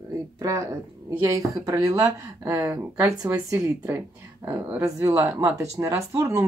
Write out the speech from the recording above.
Я их пролила кальциевой селитрой. Развела маточный раствор. Но